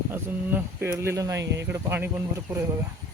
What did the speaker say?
अजून पेरलेलं नाही आहे. इकडं पाणी पण भरपूर आहे बघा.